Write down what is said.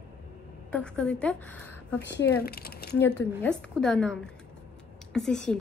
Так сказать, да? Вообще нету мест, куда нам заселиться.